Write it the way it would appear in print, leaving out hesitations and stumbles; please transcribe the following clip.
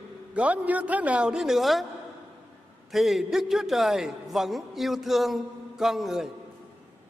Có như thế nào đi nữa thì Đức Chúa Trời vẫn yêu thương con người.